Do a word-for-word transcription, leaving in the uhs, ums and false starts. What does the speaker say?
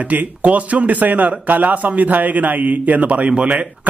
മാറ്റി. Costume designer കലാസംവിധായകനായി എന്ന് പറയും പോലെ.